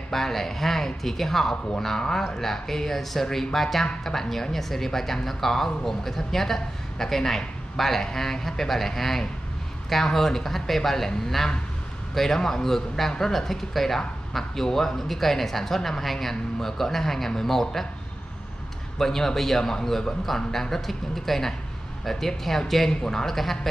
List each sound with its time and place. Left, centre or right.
0.1 s a man's voice: centre
18.9 s speech: centre
22.8 s speech: centre
23.2 s a man's voice: centre